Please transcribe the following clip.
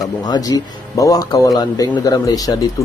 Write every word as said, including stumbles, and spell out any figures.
Tabung Haji bawah kawalan Bank Negara Malaysia.